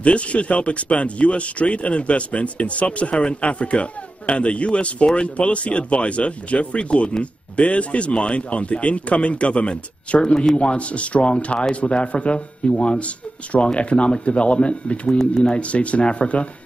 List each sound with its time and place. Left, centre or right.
0.0 s speech: left
10.2 s speech: centre
10.6 s speech: left